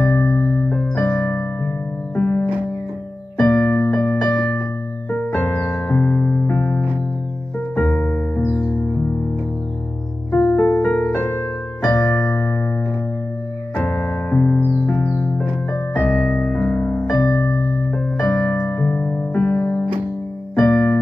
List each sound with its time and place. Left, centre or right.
0.0 s electric piano: centre
2.1 s music: centre
3.3 s electric piano: centre; by 6.9 s left
7.7 s piano: centre
8.4 s music: centre
10.3 s music: left
10.9 s piano: centre
11.1 s piano: left
11.8 s electric piano: centre
13.7 s electric piano: left
15.0 s music: left
18.1 s music: centre
18.7 s piano: centre
20.5 s electric piano: centre